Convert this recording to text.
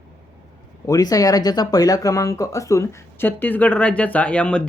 ओरिसा या राज्याचा पहिला क्रमांक असून छत्तीसगड राज्याचा यामध्ये.